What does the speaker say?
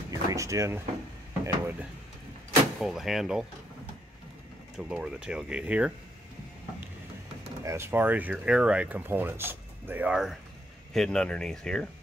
You reached in and would pull the handle to lower the tailgate here. As far as your Airide components, they are hidden underneath here.